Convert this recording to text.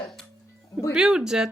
Бюджет.